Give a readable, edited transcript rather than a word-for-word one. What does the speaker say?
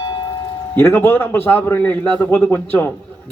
இருக்கும் போது நம்ம சாப்பிட்றோம் இல்லையா, இல்லாத போது கொஞ்சம்.